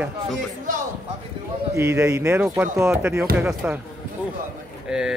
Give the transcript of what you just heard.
Súper. ¿Y de dinero cuánto ha tenido que gastar?